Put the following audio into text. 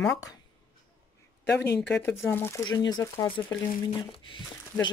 Давненько этот замок уже не заказывали у меня. Даже